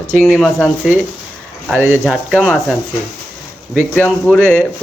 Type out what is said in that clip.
চিংড়ি মাছ আনছি, আর এই যে ঝাটকা মাছ আনছি। বিক্রমপুরে।